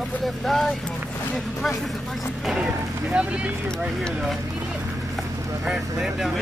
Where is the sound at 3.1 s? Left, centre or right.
Centre.